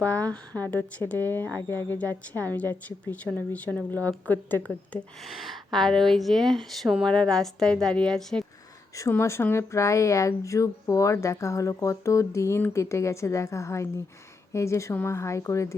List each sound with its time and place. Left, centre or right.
0.0 s speech: left
5.2 s a woman's voice: centre
9.0 s speech: left